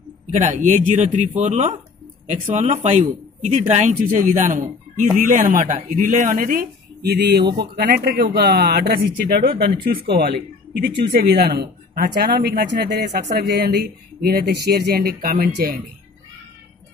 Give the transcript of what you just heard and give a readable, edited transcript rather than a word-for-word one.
ఇక్కడ A034లో X1లో 5. ఇది డ్రాయింగ్ చూసే విధానము. ఈ రిలే అనమాట. ఈ రిలే అనేది ఇది ఒక్కొక్క కనెక్టర్కి ఒక అడ్రస్ ఇచ్చేటాడు, దాన్ని చూసుకోవాలి. ఇది చూసే విధానము. నా ఛానల్ మీకు నచ్చినట్లయితే సబ్స్క్రైబ్ చేయండి, వీలైతే షేర్ చేయండి, కామెంట్ చేయండి.